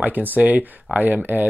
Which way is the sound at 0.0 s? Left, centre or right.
Right.